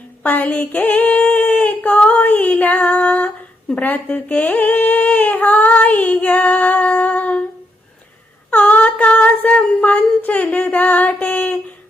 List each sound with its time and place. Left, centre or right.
0.2 s female singing: left
3.8 s speech: left
8.4 s humming: left
10.2 s a sound: left